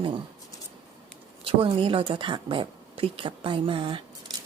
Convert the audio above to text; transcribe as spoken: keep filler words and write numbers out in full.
หนึ่ง ช่วงนี้เราจะถักแบบพลิกกลับไปมา